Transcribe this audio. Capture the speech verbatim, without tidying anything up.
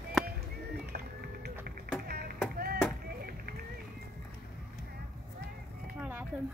Come on, Atham.